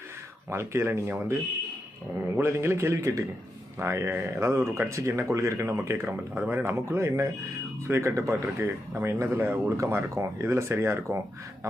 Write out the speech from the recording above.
வாழ்க்கையில் நீங்கள் வந்து உங்களை நீங்களே கேள்வி கேட்டுங்க. நான் ஏதாவது ஒரு கட்சிக்கு என்ன கொள்கை இருக்குன்னு நம்ம கேட்குறோம்ல, அது மாதிரி நமக்குள்ளே என்ன சுய கட்டுப்பாடு இருக்குது, நம்ம என்னதில் ஒழுக்கமாக இருக்கோம், எதில் சரியாக இருக்கோம்.